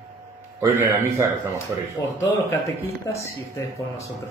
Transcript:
Hoy en la misa rezamos por ellos. Por todos los catequistas y ustedes por nosotros.